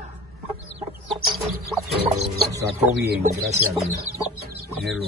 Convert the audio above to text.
Pero sacó bien, gracias a Dios. Mírenlo.